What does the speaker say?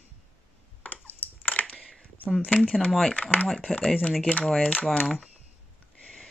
So I'm thinking I might put those in the giveaway as well.